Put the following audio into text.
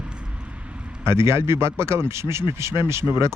Hadi gel bir bak bakalım pişmiş mi pişmemiş mi, bırak.